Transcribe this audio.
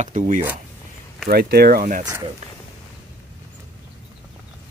The wheel right there on that spoke.